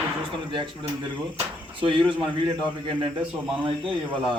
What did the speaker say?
చూస్తున్న the expert in Telugu. So ఈరోజు మన వీడియో టాపిక్ ఏంటంటే, సో మనమైతే ఇవాళ